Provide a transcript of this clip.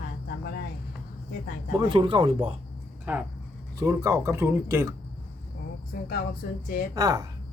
จำบ่ได้เจ๊ต่างจำ บ่เป็น09นี่บ่ ครับ 09กับ07 โอ้09กับ07 อ่า